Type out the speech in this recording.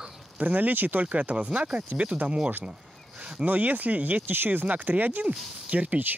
При наличии только этого знака тебе туда можно. Но если есть еще и знак 3.1, кирпич,